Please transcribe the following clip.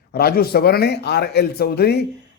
Raju Savarne, RL Chaudhari.